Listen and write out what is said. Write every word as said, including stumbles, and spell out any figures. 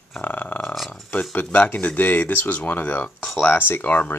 Uh, but, but back in the day, this was one of the classic armor.